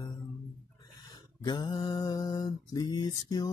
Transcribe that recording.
God, please.